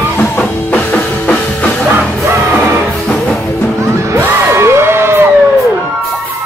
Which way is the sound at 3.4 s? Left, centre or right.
Left.